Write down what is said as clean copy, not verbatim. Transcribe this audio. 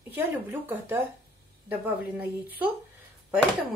Я люблю, когда добавлено яйцо, поэтому